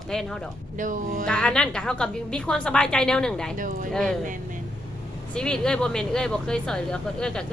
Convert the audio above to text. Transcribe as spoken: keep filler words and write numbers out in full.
แทนเฮาดอก โดย แต่อันนั้นก็เฮาก็มีความสบายใจแนวหนึ่งใด โดย เออ แม่นแม่น ชีวิตเอ้ยบ่แม่นเอ้ยบ่เคยช่วยเหลือคนเอ้ยก็